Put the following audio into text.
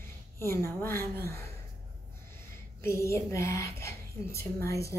You know, I have a be back into my zone.